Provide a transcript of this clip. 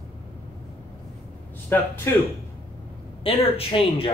Step 2, interchange.